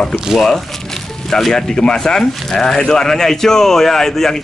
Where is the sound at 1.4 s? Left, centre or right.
Centre.